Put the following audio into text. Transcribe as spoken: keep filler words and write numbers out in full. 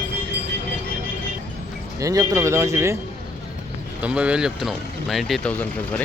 ఏం చెప్తున్నావు పెద్ద మనిషివి? తొంభై వేలు చెప్తున్నావు. Ninety thousand friends మరి.